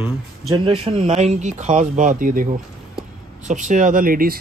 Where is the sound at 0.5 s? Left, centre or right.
Centre.